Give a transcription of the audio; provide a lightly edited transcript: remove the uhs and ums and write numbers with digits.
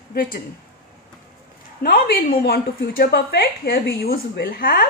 Written. Now we'll move on to future perfect. Here we use will have.